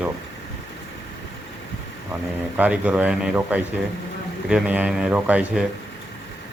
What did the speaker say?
અને કારીગરો એને રોકાય છે, ક્રેન એને રોકાય છે.